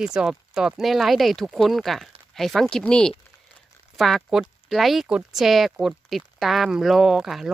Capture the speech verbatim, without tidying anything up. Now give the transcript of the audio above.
ที่สอบตอบในไลน์ได้ทุกคนกะให้ฟังคลิปนี้ ฝากกดไลค์กดแชร์กดติดตามรอค่ะ